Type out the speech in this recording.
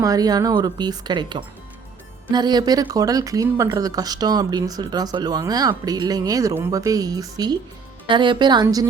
மாதிரியான ஒரு பீஸ் கிடைக்கும். நிறைய பேர் குடல் க்ளீன் பண்ணுறது கஷ்டம் அப்படின்னு சொல்லிட்டு தான் சொல்லுவாங்க. அப்படி இல்லைங்க, இது ரொம்பவே ஈஸி. நிறைய பேர் 5